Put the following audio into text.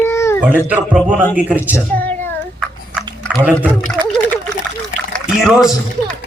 వాళ్ళిద్దరు ప్రభువుని అంగీకరించారు. వాళ్ళిద్దరు ఈరోజు.